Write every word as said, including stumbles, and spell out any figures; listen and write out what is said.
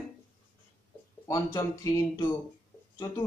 পঞ্চম three into চতুর্থ।